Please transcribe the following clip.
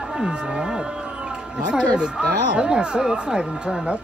It's loud. I turned it down. I was gonna say it's not even turned up.